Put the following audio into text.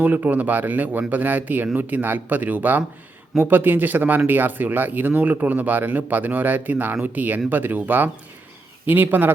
Litre കൊള്ളുന്ന ബാരലിന് 9,840 രൂപ. 35% DRC ഉള്ള 200 ലിറ്റർ കൊള്ളുന്ന ബാരലിന് 11,480 രൂപ. ഇനിയിപ്പോൾ.